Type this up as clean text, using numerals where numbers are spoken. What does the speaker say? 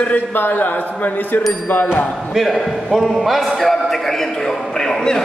Resbala, su magnesio resbala. Mira, por más que te caliento yo, primo. Mira.